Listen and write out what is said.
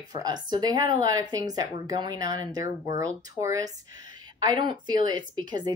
For us. So they had a lot of things that were going on in their world, Taurus. I don't feel it's because they